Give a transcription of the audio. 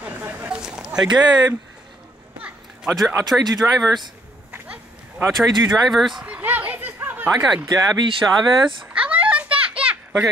Hey, Gabe. I'll trade you drivers. I'll trade you drivers. No, this is probably I got Gabby Chavez. I want that, yeah. Okay.